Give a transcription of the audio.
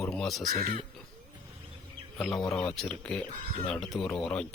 ஒரு மாத செடி நல்லா உரம் வச்சுருக்கு. இன்னும் அடுத்து ஒரு உரம்.